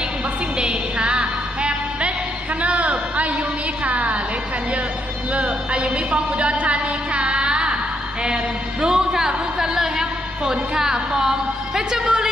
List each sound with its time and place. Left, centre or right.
0.6 s music: right
2.6 s a sound: right
5.3 s a woman's voice: right
8.8 s a woman's voice: centre